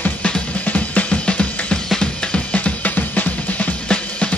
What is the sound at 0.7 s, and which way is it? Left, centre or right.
Music, left.